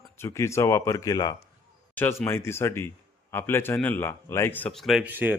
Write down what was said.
चुकीचा वापर केला. अशाच माहितीसाठी आपल्या चॅनलला like, subscribe, share.